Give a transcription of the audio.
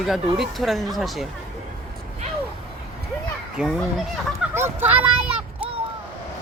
여기가 놀이터라는 사실. 뿅. 또 팔아야.